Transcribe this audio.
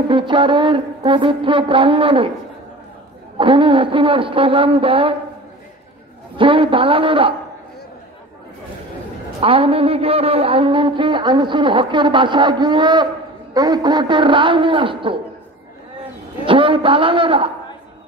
বিচারের পবিত্র প্রাঙ্গণে খুনি হাসিনার স্লোগান দেয়, যে দালালেরা আওয়ামী লীগের এই আইনমন্ত্রী আনিসুল হকের বাসায় গিয়ে এই কোর্টের রায় নিয়ে আসত, যে দালালেরা।